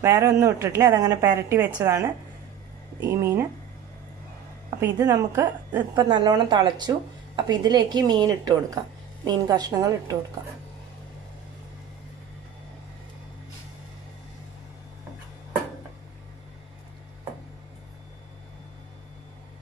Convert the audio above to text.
വേറെ ഒന്നും ഇട്ടിട്ടില്ല, അതങ്ങനെ പുരട്ടി വെച്ചതാണ് ഈ മീൻ. അപ്പോൾ ഇത് നമുക്ക് ഇപ്പം നല്ലോണം തിളച്ചു. അപ്പോൾ ഇതിലേക്ക് മീൻ ഇട്ട് കൊടുക്കാം, മീൻ കഷ്ണങ്ങൾ ഇട്ട് കൊടുക്കാം.